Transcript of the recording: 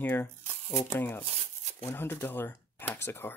Here, opening up $100 packs of cards.